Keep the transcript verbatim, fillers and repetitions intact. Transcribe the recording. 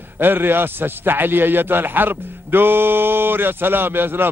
الرئاسة. اشتعلي أيتها الحرب، دور، يا سلام يا سلام.